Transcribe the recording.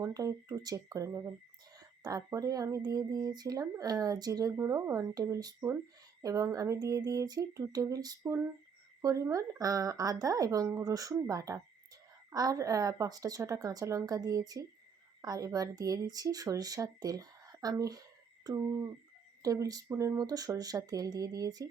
লবণটা একটু চেক করে নেবেন। তারপরে আমি দিয়ে দিয়েছিলাম জিরে গুঁড়ো 1 টেবিল স্পুন এবং আমি দিয়ে দিয়েছি 2 টেবিল স্পুন পরিমাণ আদা এবং রসুন বাটা, আর 5টা 6টা কাঁচা লঙ্কা দিয়েছি। আর এবার দিয়ে দিচ্ছি সরিষার তেল। আমি 2 টেবিল স্পুনের মতো সরিষার তেল দিয়ে দিয়েছি।